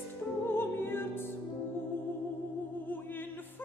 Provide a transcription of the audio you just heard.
Du mir zu in